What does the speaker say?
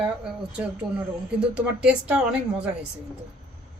হচ্ছে একটু অন্যরকম, কিন্তু তোমার টেস্টটা অনেক মজা হয়েছে কিন্তু।